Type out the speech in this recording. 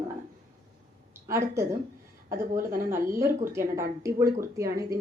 അടുത്തതും അതുപോലെ തന്നെ നല്ലൊരു കുർത്തിയാണ് കേട്ടോ. അടിപൊളി കുർത്തിയാണ്. ഇതിന്റെ.